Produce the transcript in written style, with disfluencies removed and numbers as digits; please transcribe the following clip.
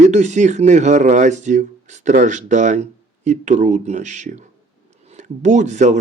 Від усіх негараздів, страждань і труднощів. Будь завжди.